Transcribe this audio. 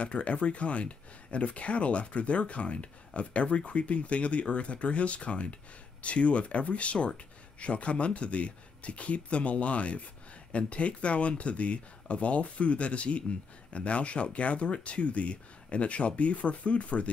After every kind, and of cattle after their kind, of every creeping thing of the earth after his kind, two of every sort shall come unto thee, to keep them alive. And take thou unto thee of all food that is eaten, and thou shalt gather it to thee, and it shall be for food for thee.